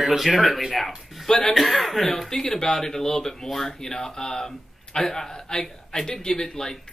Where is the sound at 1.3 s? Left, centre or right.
Centre.